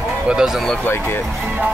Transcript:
But it doesn't look like it.